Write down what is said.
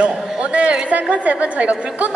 오늘 의상 컨셉은 저희가 불꽃.